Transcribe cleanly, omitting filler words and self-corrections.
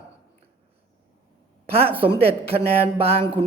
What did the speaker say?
พระสมเด็จคะแนนบางขุน